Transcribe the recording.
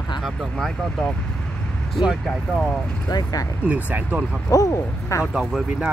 ครับดอกไม้ก็ดอก สร้อยไก่ก็ สร้อยไก่ 100,000 ต้นครับ โอ้ค่ะ แล้วดอกเวอร์บิน่า